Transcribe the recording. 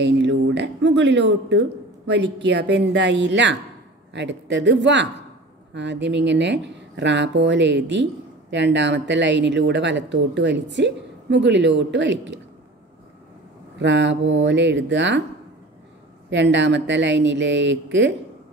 ലൈനിലൂടെ മുകളിലോട്ട് വലിക്കുക. അപ്പം എന്തായില്ല? അടുത്തത് വ. ആദ്യം ഇങ്ങനെ റാ പോലെ എഴുതി രണ്ടാമത്തെ ലൈനിലൂടെ വലത്തോട്ട് വലിച്ച് മുകളിലോട്ട് വലിക്കുക. റാ പോലെ എഴുതുക, രണ്ടാമത്തെ ലൈനിലേക്ക്.